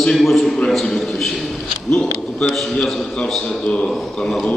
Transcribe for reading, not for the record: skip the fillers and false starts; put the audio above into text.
Василь Бойчук, фракція «Батьківщина». Ну, по-перше, я звертався до пана голови.